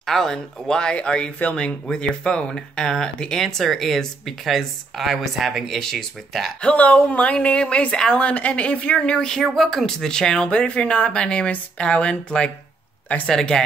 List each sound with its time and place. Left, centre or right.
0.0 s speech: centre
5.8 s speech: centre
6.6 s speech: left